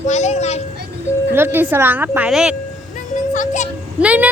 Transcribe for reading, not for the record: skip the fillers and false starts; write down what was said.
หมายเลขอะไร รถติดสรางครับหมายเลข 1127 1